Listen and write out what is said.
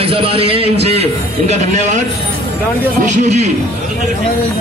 साहब आ रहे हैं, इनसे इनका धन्यवाद। विष्णु जी।